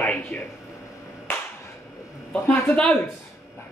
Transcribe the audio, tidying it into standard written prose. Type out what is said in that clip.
Kleintje. Wat maakt het uit?